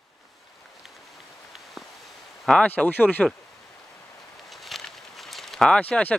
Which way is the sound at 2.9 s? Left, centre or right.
Left.